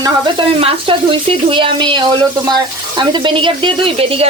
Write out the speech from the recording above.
হবে। তো আমি মাছটা ধুইছি, ধুয়ে আমি হলো তোমার, আমি তো ভিনেগার দিয়ে ধুই, ভিনেগার।